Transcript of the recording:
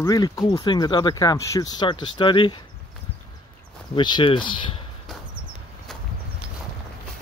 Really cool thing that other camps should start to study, which is